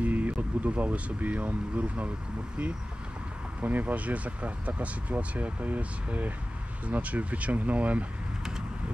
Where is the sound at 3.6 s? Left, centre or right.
Right.